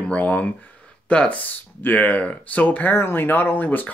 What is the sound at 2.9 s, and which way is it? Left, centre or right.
Speech, left.